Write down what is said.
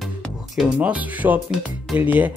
Porque o nosso shopping, ele é